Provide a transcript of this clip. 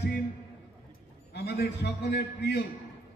আমাদের সকলের প্রিয়।